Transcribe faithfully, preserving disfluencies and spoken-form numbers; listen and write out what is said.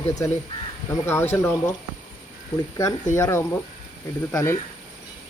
വെച്ചാൽ നമുക്ക് ആവശ്യമുണ്ടാകുമ്പോൾ, കുളിക്കാൻ തയ്യാറാകുമ്പോൾ എടുത്ത് തലയിൽ.